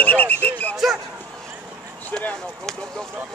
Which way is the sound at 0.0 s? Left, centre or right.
Left.